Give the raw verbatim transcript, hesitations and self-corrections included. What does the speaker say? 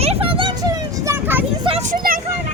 Elif ablam turuncudan kaysın. Sen şuradan kay.